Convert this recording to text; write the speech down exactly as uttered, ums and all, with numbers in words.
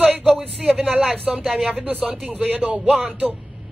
So you go with saving a life. Sometimes you have to do some things where you don't want to.